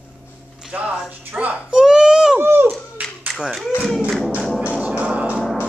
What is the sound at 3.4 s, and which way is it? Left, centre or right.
Speech, centre.